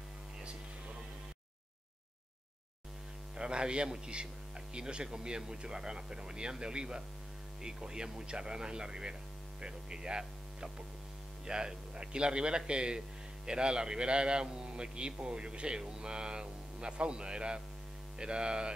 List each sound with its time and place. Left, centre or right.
3.3 s speech: right
9.6 s hum: centre
11.4 s speech: centre